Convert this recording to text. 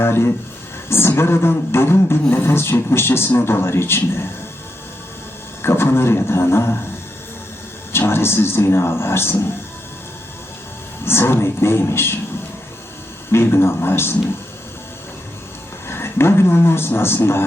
Hayali sigaradan derin bir nefes çekmişçesine dolar içine. Kapanır yatağına, çaresizliğine ağlarsın. Sevmek neymiş? Bir gün anlarsın. Bir gün anlarsın aslında.